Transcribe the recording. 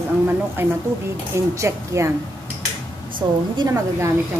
Ang manok ay matubig, inject yan. So, hindi na magagamit yung